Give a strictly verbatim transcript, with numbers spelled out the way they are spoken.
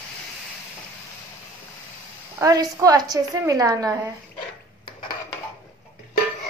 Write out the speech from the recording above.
और इसको अच्छे से मिलाना है।